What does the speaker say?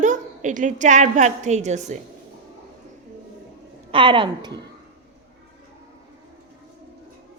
દો એટલે ચાર ભાગ થઈ જશે આરામથી.